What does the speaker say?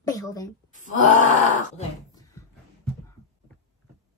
Beethoven. Fuck! Okay.